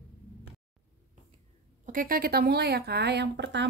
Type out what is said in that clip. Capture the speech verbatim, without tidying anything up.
Oke Kak, kita mulai ya Kak. Yang pertama